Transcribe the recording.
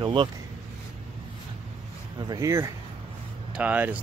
A look over here, tide is